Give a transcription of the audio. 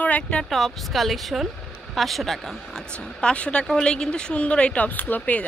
একটা tops collection 500 টাকা। আচ্ছা, 500 টাকা হলেই কিন্তু সুন্দর এই টপসগুলো পেয়ে।